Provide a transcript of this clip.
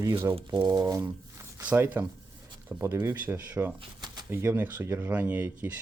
Лізав по сайтам та подивився, що є в них содержання якісь.